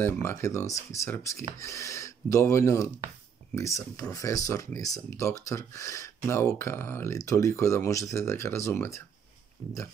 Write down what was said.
Makedonski, srpski. Dovoljno, nisam profesor, nisam doktor nauka, ali toliko da možete da ga razumete. Da.